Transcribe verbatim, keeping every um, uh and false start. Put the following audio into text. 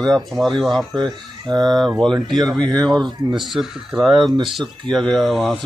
पर्याप्त हमारी वहाँ पे वॉलंटियर भी हैं और निश्चित किराया निश्चित किया गया है वहाँ से।